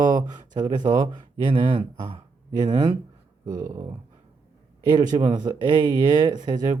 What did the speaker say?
자, 그래서 얘는 그 a를 집어넣어서 a의 세제곱.